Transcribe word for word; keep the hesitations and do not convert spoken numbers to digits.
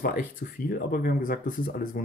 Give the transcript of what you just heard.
War echt zu viel, aber wir haben gesagt, das ist alles wunderbar.